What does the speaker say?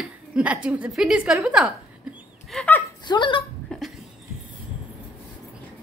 ନାଚିବୁ, finish କରିବୁ ତ? ଶୁଣୁନୁ।